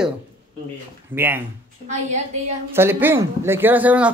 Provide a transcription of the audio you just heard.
Bien. Bien. Salipín, le quiero hacer una